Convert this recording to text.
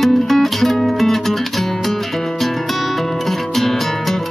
(no speech)